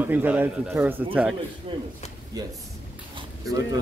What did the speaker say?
Things that it's a terrorist attack. Yes.